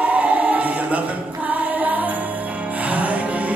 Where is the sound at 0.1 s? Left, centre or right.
Right.